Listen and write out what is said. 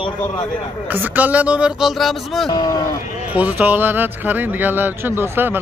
Qiziqqanlar nomer qoldiramizmi? Qo'zichoqlarni chiqaring deganlar uchun do'stlar.